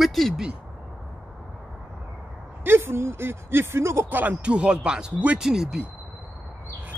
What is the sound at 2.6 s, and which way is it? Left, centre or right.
Speech, right.